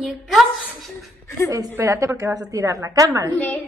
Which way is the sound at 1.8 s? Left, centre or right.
Right.